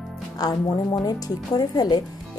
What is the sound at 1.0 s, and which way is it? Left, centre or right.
Speech, left.